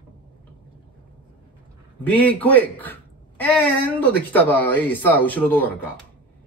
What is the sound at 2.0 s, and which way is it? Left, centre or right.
Speech, centre.